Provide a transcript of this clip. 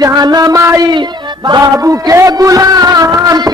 जान माई बाबू के गुलाम।